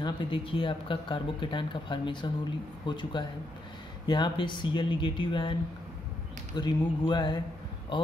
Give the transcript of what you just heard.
यहाँ पे देखिए आपका कार्बोकेटायन का फॉर्मेशन हो चुका है। यहाँ पे Cl negative ion remove हुआ है। और।